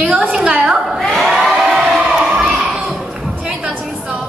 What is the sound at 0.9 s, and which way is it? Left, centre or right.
Crowd, centre.